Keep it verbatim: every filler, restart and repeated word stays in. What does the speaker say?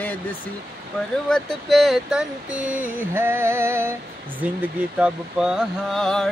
सी पर्वत पे तनती है, जिंदगी तब पहाड़।